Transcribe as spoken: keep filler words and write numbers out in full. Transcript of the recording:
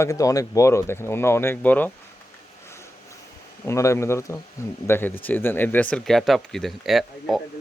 কিন্তু অনেক বড়, দেখেন ওনা অনেক বড়। ওনারা এমনি ধরো তো দেখাই দিচ্ছে। এই ড্রেসের গেট আপ কি দেখেন।